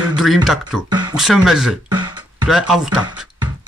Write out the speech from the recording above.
V druhém taktu. Už jsem mezi. To je auftakt.